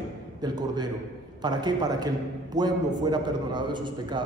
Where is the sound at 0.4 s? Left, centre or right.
Centre.